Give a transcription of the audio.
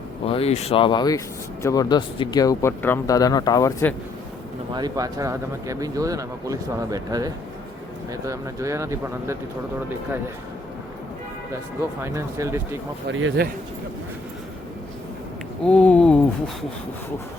ભાઈ સાહેબ, આવી જબરદસ્ત જગ્યા ઉપર ટ્રમ્પ દાદાનો ટાવર છે અને મારી પાછળ આ તમે કેબિન જોવો છો ને, એમાં પોલીસવાળા બેઠા છે. મેં તો એમને જોયા નથી, પણ અંદરથી થોડો થોડો દેખાય છે. Let's go, financial ડિસ્ટ્રિક્ટમાં ફરીએ છે. ઉ.